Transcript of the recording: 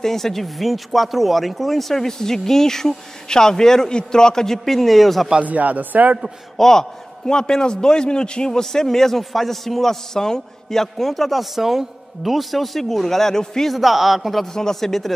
Assistência de 24 horas, incluindo serviços de guincho, chaveiro e troca de pneus, rapaziada, certo? Ó, com apenas 2 minutinhos você mesmo faz a simulação e a contratação do seu seguro. Galera, eu fiz a contratação da CB300.